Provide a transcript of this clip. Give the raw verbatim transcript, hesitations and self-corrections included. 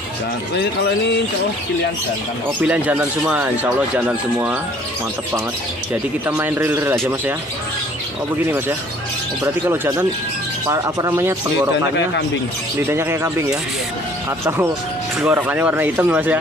Dan ini kalau ini insya Allah pilihan jantan. Oh, pilihan jantan semua, insya Allah jantan semua. Mantep banget. Jadi kita main real-real aja Mas ya. Oh begini Mas ya. Oh berarti kalau jantan apa namanya Lidahnya kayak tenggorokannya, kambing. lidahnya kayak kambing ya. Atau tenggorokannya warna hitam Mas ya.